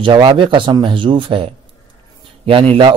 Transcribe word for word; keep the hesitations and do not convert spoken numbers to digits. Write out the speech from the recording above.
जवाब कसम महज़ूफ़ है, यानी ला।